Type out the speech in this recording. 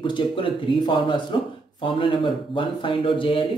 ఇప్పుడు చెప్పుకున్న 3 ఫార్ములాస్లో formula number 1 find out చేయాలి.